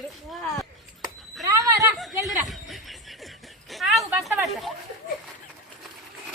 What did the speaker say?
రావా, రా, జల్ది రా. ఆగు, బస్తా పడతా.